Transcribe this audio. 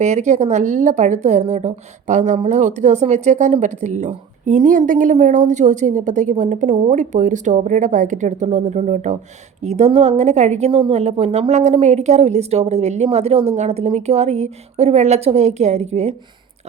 പേരയ്ക്കൊക്കെ നല്ല പഴുത്തായിരുന്നു കേട്ടോ. അപ്പോൾ അത് നമ്മൾ ഒത്തിരി ദിവസം വെച്ചേക്കാനും പറ്റത്തില്ലല്ലോ. ഇനി എന്തെങ്കിലും വേണമെന്ന് ചോദിച്ചു കഴിഞ്ഞപ്പോഴത്തേക്ക് പൊന്നപ്പൻ ഓടിപ്പോയി ഒരു സ്ട്രോബെറിയുടെ പാക്കറ്റ് എടുത്തുകൊണ്ട് വന്നിട്ടുണ്ട് കേട്ടോ. ഇതൊന്നും അങ്ങനെ കഴിക്കുന്നൊന്നുമല്ല നമ്മളങ്ങനെ മേടിക്കാറുമില്ല ഈ സ്ട്രോബെറി. വലിയ മധുരമൊന്നും കാണത്തില്ല, മിക്കവാറും ഈ ഒരു വെള്ളച്ചുവയൊക്കെ ആയിരിക്കുമേ.